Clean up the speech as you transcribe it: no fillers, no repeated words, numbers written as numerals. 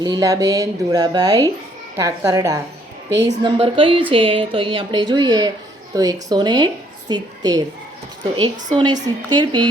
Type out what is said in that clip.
Lilaben Dhulabhai Thakarda. Page number કયું છે? તો અહીં આપણે જોઈએ તો 170. તો 170 પેજ.